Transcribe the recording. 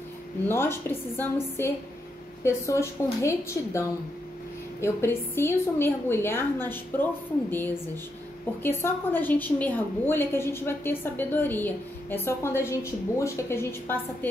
Nós precisamos ser pessoas com retidão. Eu preciso mergulhar nas profundezas, porque só quando a gente mergulha que a gente vai ter sabedoria. É só quando a gente busca que a gente passa a ter